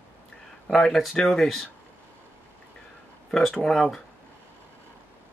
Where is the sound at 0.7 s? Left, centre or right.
Centre.